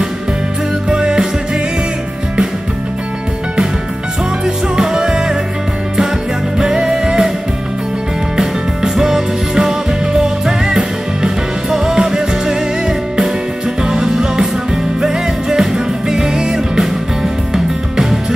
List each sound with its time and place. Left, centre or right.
0.8 s music: right
4.7 s music: centre
6.6 s music: right
8.4 s music: centre